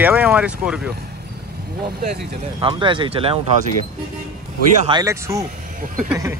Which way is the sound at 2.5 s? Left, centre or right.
Centre.